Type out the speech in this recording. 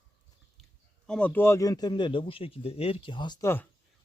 Ama doğal yöntemlerle bu şekilde eğer ki hasta